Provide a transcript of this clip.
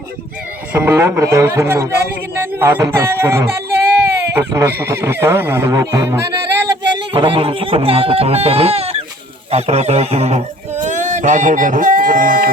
సమయంలో మరి దైవజనులు ఆదం పాస్టర్ గారు ఎఫెసీయులకు పత్రిక 4వ అధ్యాయము 13 నుంచి కొన్ని మాటలు చదువుతారు. ఆ తర్వాత దైవజనులు రాజా గారు చివరి మాటలు.